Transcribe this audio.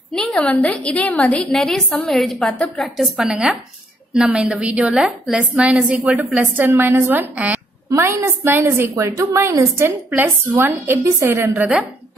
நீங்க வந்து இதே மாதிரி நிறைய சம் எழுதி பார்த்து ப்ராக்டிஸ் பண்ணுங்க. நம்ம இந்த வீடியோல plus 9 is equal to plus 10 minus 1 and minus 9 is equal to minus 10 plus 1 எப்படி செய்யறன்றத.